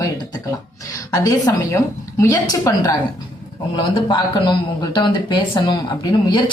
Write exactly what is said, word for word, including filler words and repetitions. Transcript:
எடுத்துக்கலாம். அதே சமயம் முயற்சி பண்றாங்க, உங்களை வந்து பார்க்கணும், உங்கள்கிட்ட வந்து பேசணும் அப்படின்னு முயற்சி.